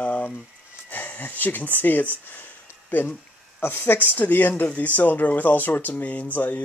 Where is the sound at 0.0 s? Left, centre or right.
Left.